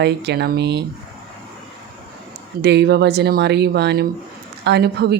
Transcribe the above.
സഹായിക്കണമേ. ദൈവവചനം അറിയുവാനും അനുഭവി.